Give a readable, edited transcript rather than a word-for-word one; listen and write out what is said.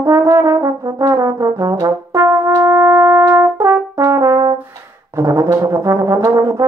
(no speech)